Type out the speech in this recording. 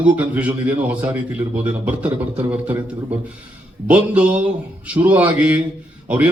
Confusion, ಇದೇನೋ ಹೊಸ ರೀತಿಲಿ ಇರ್ಬೋದೇನೋ, ಬರ್ತಾರೆ ಬರ್ತಾರೆ ಬರ್ತಾರೆ ಅಂತಿದ್ರು. ಬಂದು ಶುರುವಾಗಿ ಅವ್ರು.